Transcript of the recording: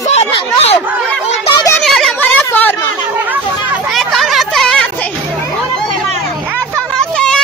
Forma, no. Usted viene a hablar buena forma. Esto no se hace. Esto no se